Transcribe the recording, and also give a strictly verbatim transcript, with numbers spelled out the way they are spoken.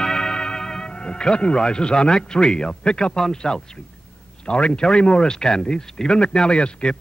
The curtain rises on Act Three of Pick Up on South Street, starring Terry Moore as Candy, Stephen McNally as Skip,